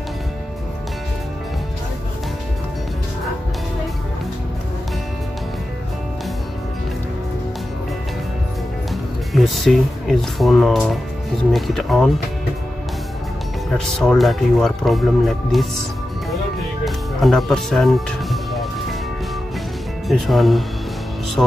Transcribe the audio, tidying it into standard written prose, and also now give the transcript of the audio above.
You see his phone is make it on. Let's solve that your problem like this. 100% this one. So.